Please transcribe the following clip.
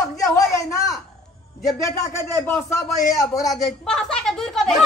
जे होय है ना, जे बेटा के जे बहसबै है ओकरा जे बहसा के दूर क दे।